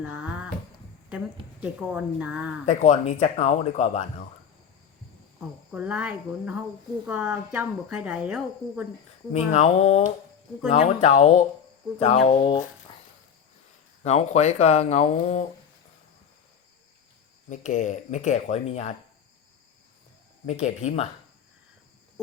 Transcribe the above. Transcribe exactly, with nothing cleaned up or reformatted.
ละแต่แต่ก่อนนะ แต่ก่อนมีจักเงาดีกว่าบ้านเฮา อ๋อก็ไล่คนเฮากูก็จำบ่ใครได้แล้วกูก็กูก็ มีเงา กูก็ยัง เงาเจ้า เจ้า กูก็ยัง เงาข่อยก็เงาไม่แก่ไม่แก่ข่อยมีญาติไม่แก่พิมพ์อ่ะ